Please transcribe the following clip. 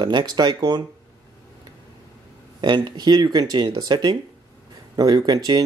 The next icon, and here you can change the setting. Now you can change